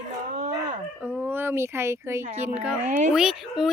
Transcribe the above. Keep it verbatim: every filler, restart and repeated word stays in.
โอ้มีใครเคยกินก็ อุ๊ยอุ๊ย.